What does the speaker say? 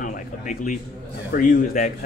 Like a big leap. For you, is that